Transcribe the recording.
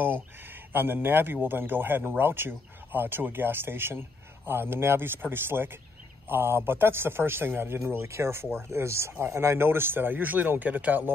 And the Navi will then go ahead and route you to a gas station. The Navi's pretty slick. But that's the first thing that I didn't really care for is, and I noticed that I usually don't get it that low.